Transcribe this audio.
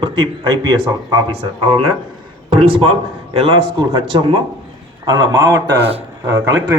Pradeep IPS officer அவங்க principal, எல்லா school ஹச்எம்மும் அந்த மாவட்ட கலெக்டரேட்.